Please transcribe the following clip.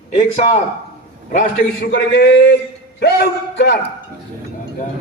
एक साथ राष्ट्रगीत शुरू करेंगे। कर।